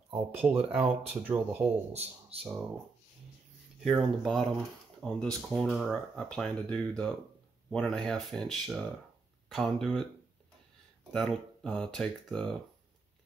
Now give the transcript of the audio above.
I'll pull it out to drill the holes. So here on the bottom, on this corner, I plan to do the 1.5 inch conduit. That'll take the